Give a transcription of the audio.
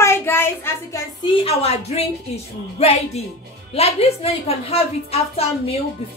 Alright guys, as you can see, our drink is ready. Like this now, you can have it after meal, before.